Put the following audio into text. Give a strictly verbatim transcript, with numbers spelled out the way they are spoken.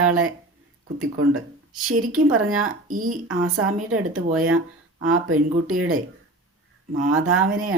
ആളെ കുത്തിക്കൊണ്ട്. ശരിക്കും പറഞ്ഞാൽ ഈ ആസാമിയുടെ അടുത്ത് പോയ ആ പെൺകുട്ടിയുടെ മാതാവിനെ.